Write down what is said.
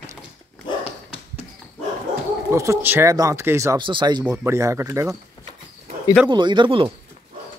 दोस्तों 6 दांत के हिसाब से साइज बहुत बढ़िया है कटड़े का। इधर को लो, इधर को लो।